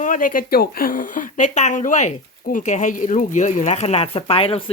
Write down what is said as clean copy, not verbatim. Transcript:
ได้กระจก ได้ตังค์ด้วย กุ้งแกให้ลูกเยอะอยู่นะ ขนาดสไปซ์เราซื้อ